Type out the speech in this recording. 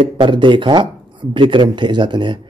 Per day kha brick rem theih zat ani.